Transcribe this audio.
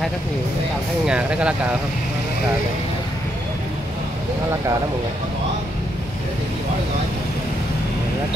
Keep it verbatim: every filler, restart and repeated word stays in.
Thấy rất nhiều, thấy nhà thấy cái lá cờ không? Lá cờ này. Đó, lá cờ đó mọi người. Lá cờ.